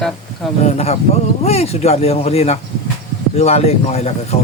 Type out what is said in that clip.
กลับเข้า เออนะครับโอ้ยสุดยอดเลยของพอลี่เนาะ คือว่าเลขน้อยแล้วก็เขา